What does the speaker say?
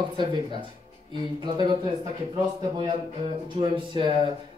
Chcę wygrać. I dlatego to jest takie proste, bo ja uczyłem się.